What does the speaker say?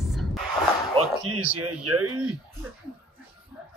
Fuck yeah, yay!